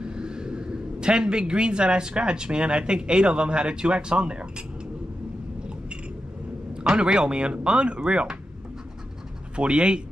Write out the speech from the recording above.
10 big greens that I scratched, man. I think 8 of them had a 2X on there. Unreal, man. Unreal. 48.